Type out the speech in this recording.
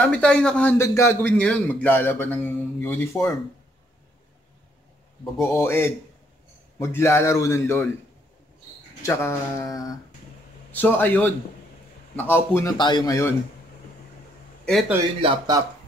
Marami tayo nakahandang gagawin ngayon. Maglalaban ng uniform. Mag-OED. Maglalaro ng LOL. Tsaka, so ayun. Nakaupo na tayo ngayon. Ito yung laptop.